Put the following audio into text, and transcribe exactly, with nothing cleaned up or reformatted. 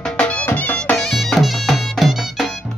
(no speech)